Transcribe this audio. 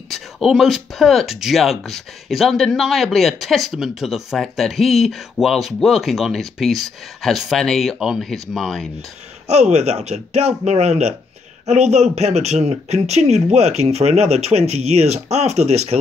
Almost pert jugs is undeniably a testament to the fact that he, whilst working on his piece, has Fanny on his mind. Oh, without a doubt, Miranda. And although Pemberton continued working for another 20 years after this